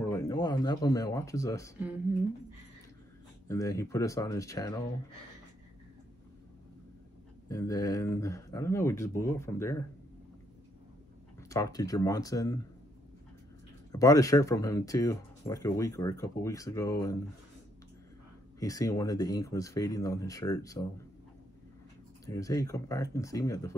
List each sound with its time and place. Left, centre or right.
0.0 s speech: centre
3.4 s speech: centre
7.4 s speech: centre
11.4 s speech: centre
13.9 s speech: centre
18.6 s speech: centre
22.2 s speech: centre